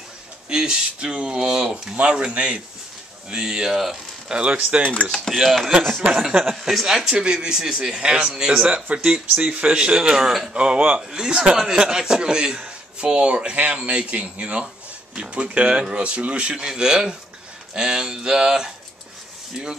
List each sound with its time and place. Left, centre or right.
0.5 s a man's voice: centre
4.4 s a man's voice: right
5.3 s a man's voice: centre
10.5 s a man's voice: right
11.0 s a man's voice: centre